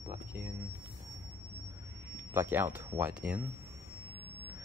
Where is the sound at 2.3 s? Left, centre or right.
Centre.